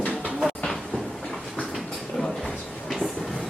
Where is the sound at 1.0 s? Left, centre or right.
Centre.